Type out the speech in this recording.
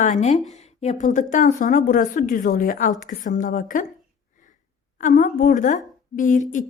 Tane yapıldıktan sonra burası düz oluyor alt kısımda bakın. Ama burada 1, 2,